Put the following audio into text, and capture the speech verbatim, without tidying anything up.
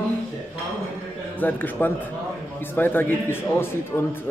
Seid gespannt, wie es weitergeht, wie es aussieht und